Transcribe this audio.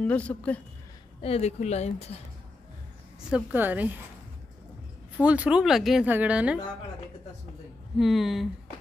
सुंदर सबका। ये देखो लाइन से सबका आ रहे हैं फूल स्वरूप लगे हैं सगड़ा ने।